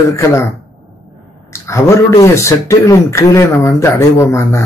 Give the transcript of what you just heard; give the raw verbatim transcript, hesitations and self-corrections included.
இருக்கலாம். அவருடைய செட்டுகளின் கீழே நாம் வந்து அடைவோமானால்.